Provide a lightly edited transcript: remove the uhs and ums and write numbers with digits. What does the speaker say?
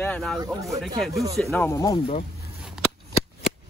Yeah, now it's over. They can't do shit now, my mom, bro.